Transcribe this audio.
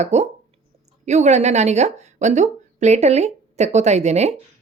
ಸಾಕು. ಇವುಗಳನ್ನು ನಾನೀಗ ಒಂದು ಪ್ಲೇಟಲ್ಲಿ ತೆಕ್ಕೋತಾ ಇದ್ದೇನೆ.